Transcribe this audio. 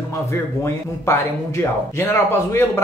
Uma vergonha num pária mundial. General Pazuello,